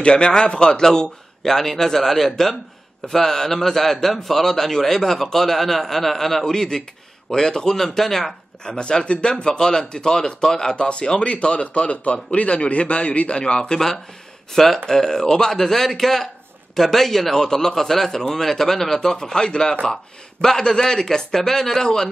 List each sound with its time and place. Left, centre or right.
0.0 s a man's voice: centre
8.6 s a man's voice: centre
14.5 s a man's voice: centre